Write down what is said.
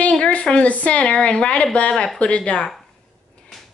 Fingers from the center, and right above I put a dot.